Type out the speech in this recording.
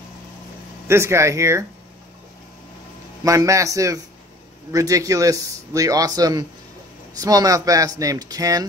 This guy here, my massive, ridiculously awesome smallmouth bass named Ken.